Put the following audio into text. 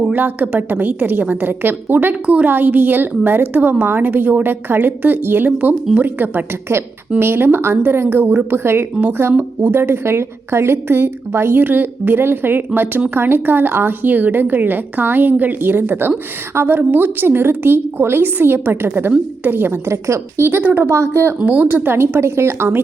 உள்ளாக்கப்பட்டமை தெரிய வந்திருக்கு. உடற்கூராய்வியல் மருத்துவ மாணவியோட கழுத்து எலும்பும் முறிக்கப்பட்டிருக்கு. மேலும் அந்தரங்க உறுப்புகள், முகம், உதடுகள், கழுத்து, வயிறு, விரல்கள் மற்றும் கணுக்கால் ஆகிய இடங்களில் காயங்கள் இருந்ததும் அவர் மூச்சு நிறுத்தி கொலை செய்யப்பட்டிருப்பதும் தெரிய வந்திருக்கு. இது தொடர்பாக 3 தனிப்படைகள்.